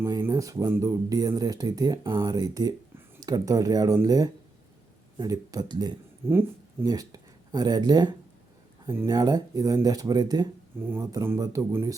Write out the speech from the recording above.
Minus 1. D ಅಂದರೆ ಎಷ್ಟೈತಿ? 6 ಐತಿ. ಕಟ್ತಾವಲ್ರಿ, ಎರಡು ಒಂದ್ಲೆ ಎರಡು ಇಪ್ಪತ್ಲೆ. ನೆಕ್ಸ್ಟ್ ಆರು ಎರಡಲೆ 12. ಇದೊಂದು ಎಷ್ಟು ಬರೈತಿ? 39 ಗುಣಿಸು.